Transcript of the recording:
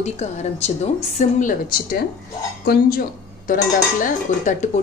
கொதிக்க ஆரம்பித்ததும் சிம்மில் வச்சுட்டு கொஞ்சம் திறந்தாப்புல ஒரு தட்டு போட்டு.